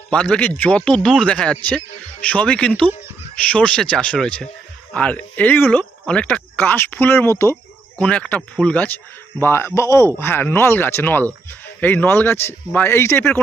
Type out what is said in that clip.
বাদ বাকি যত দূর দেখা যাচ্ছে সবই কিন্তু সর্ষে চাষ রয়েছে। আর এইগুলো অনেকটা কাশ ফুলের মতো কোনো একটা ফুল গাছ বা ও হ্যাঁ, নল গাছ, নল, এই নল গাছ বা এই টাইপের।